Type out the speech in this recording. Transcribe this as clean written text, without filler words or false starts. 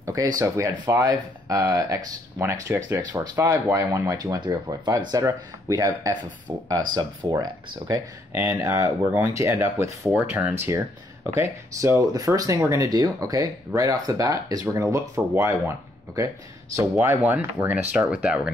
Okay, so if we had 5, x1, x2, x3, x4, x5, y1, y2, y3, y4, y5, etc., we'd have f of sub 4x, okay? And we're going to end up with four terms here, okay? So the first thing we're going to do, okay, right off the bat, is we're going to look for y1, okay? So y1, we're going to start with that. We're going